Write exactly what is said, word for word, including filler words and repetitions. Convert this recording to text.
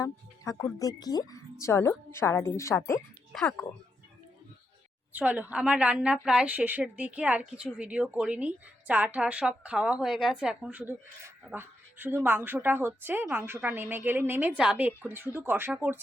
ঠাকুর দেখিয়ে। চলো সারাদিন সাথে থাকো। চলো, আমার রান্না প্রায় শেষের দিকে, আর কিছু ভিডিও করিনি। চা টা সব খাওয়া হয়ে গেছে, এখন শুধু বাবা শুধু মাংসটা হচ্ছে। মাংসটা নেমে গেলে নেমে যাবে এক্ষুনি, শুধু কষা করছি।